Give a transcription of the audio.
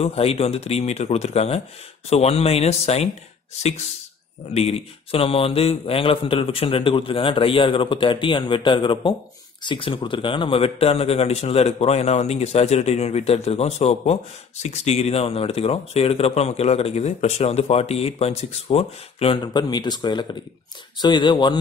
Height வந்து 3 metre கொடுத்துருக்காங்க. So 1 minus sine 6 degree. So நம்ம வந்து angle of internal reflection ரெண்டு கொடுத்துருக்காங்க. ட்ரையாக இருக்கிறப்போ 30 அண்ட் வெட்டாக இருக்கிறப்போ 6னு கொடுத்துருக்காங்க. நம்ம வெட்டான இருக்கிற கண்டிஷனில் தான் எடுக்க போகிறோம். ஏன்னா வந்து இங்கே சேச்சுரேட்டட் விட் எடுத்திருக்கோம். ஸோ அப்போ 6 டிகிரி தான் வந்து எடுத்துக்கிறோம். ஸோ எடுக்கிறப்போ நமக்கு எவ்வளோ கிடைக்குது? ப்ரெஷர் வந்து 48.64 kilometre per metre ஸ்கொயரில் கிடைக்குது. ஸோ இது 1.